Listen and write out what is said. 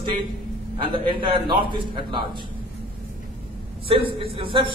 State and the entire Northeast at large. Since its inception,